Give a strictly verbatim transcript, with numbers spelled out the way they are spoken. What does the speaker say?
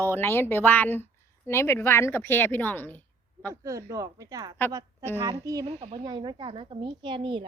ไหนมันไปวานไหนเป็นวานมันกับแพพี่น้องนี่ มันก็เกิดดอกไปจ้ะแต่ว่าสถานที่มันก็บ่ใหญ่เนาะจ้ะนะก็มีแค่นี้ล่ะ.